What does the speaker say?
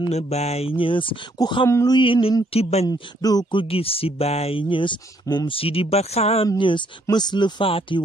Na Baay Ñas ku xam lu yeneen ti bañ doo ko gis ci Baay Ñas, moom Sidi Barxam Ñas mës la Faati.